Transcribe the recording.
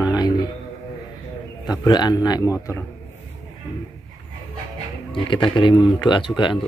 Nah, ini tabrakan naik motor. Ya, kita kirim doa juga untuk